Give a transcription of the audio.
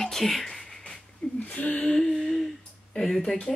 Ok. Elle est au taquet.